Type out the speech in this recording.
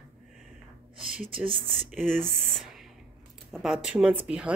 She just is about 2 months behind.